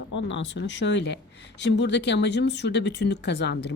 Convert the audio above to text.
Ondan sonra şöyle. Şimdi buradaki amacımız şurada bütünlük kazandırmak.